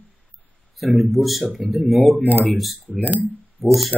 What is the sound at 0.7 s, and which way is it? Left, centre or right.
Speech, centre.